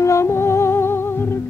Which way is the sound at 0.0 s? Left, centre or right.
Left.